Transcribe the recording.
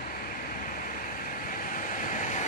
(no speech)